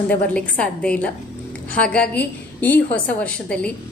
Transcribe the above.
ಮುಂದೆ ಬರಲಿಕ್ಕೆ ಸಾಧ್ಯ ಇಲ್ಲ. ಹಾಗಾಗಿ ಈ ಹೊಸ ವರ್ಷದಲ್ಲಿ.